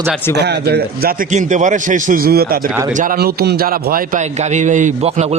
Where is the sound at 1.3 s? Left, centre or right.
Right.